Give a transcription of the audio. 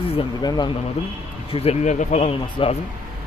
İzlendi, ben de anlamadım. 250'lerde falan olması lazım.